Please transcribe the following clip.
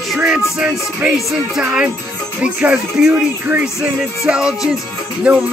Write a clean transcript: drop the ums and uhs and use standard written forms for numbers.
Transcend space and time because beauty, grace, and intelligence, no.